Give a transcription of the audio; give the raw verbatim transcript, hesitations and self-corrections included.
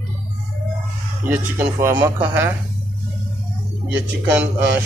ये chicken shawarma का है, ये चिकन।